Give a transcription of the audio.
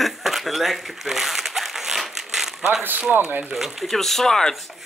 Lekker pik. Maak een slang en zo. Ik heb een zwaard.